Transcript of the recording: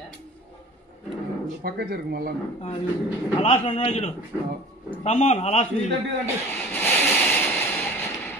పక్క జరుగు మళ్ళా. ఆ లాస్ట్ ఉన్నాయి చూడు రమ్మన్, ఆ లాస్ట్. ఇదంటే.